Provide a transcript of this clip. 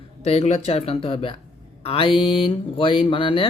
তো এগুলো চার টানতে হবে। আইন গইন বানানে।